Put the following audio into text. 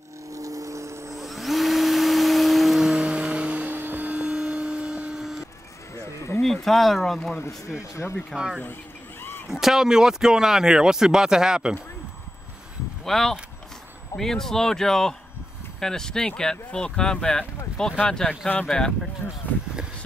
You need Tyler on one of the sticks. That'll be contact. Tell me what's going on here. What's about to happen? Well, me and Slow Joe kind of stink at full contact combat.